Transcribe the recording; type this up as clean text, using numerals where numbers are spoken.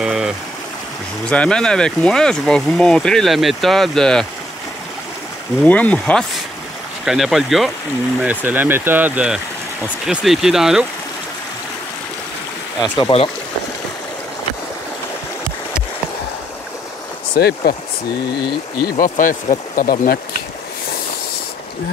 Je vous amène avec moi. Je vais vous montrer la méthode Wim Hof. Je connais pas le gars, mais c'est la méthode. On se crisse les pieds dans l'eau. Ah, sera pas long. C'est parti. Il va faire fret, tabarnak.